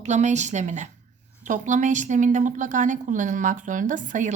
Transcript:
Toplama işlemine. Toplama işleminde mutlaka ne kullanılmak zorunda? Sayılar.